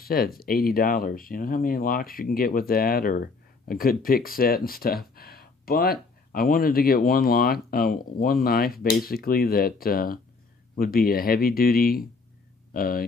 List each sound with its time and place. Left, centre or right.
0.0 s speech: left